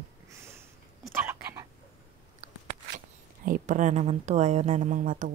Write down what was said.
Natulog ka na. Ay, para naman to. Ayaw na namang matulog.